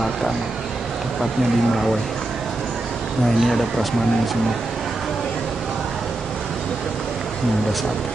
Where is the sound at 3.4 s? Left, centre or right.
Centre.